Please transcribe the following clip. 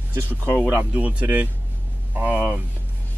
Just record what I'm doing today.